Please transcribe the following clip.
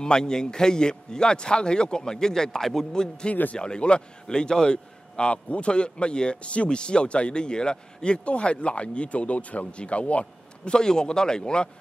民營企業而家係撐起咗國民經濟大半邊天嘅時候嚟講咧，你走去鼓吹乜嘢消滅私有制啲嘢咧，亦都係難以做到長治久安。咁所以我覺得嚟講咧。